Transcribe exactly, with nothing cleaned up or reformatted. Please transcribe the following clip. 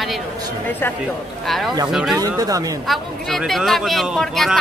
Exacto. Claro. Y algún cliente también. Algún cliente también, porque hasta